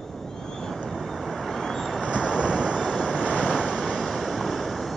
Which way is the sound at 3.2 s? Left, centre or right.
Left.